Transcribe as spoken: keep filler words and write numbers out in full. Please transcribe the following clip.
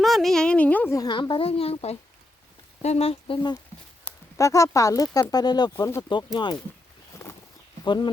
นอนนี่ยังนี่ย่องสิหามไปได้ยังไป เดินมาเดินมา แต่ข้าป่าลึกกันไปเรื่อยๆฝนก็ตกย่อย ฝนมัน